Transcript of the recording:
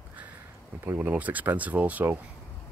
And probably one of the most expensive also.